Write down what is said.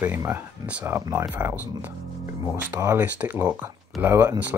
Beemer and Saab 9000. With more stylistic look, lower and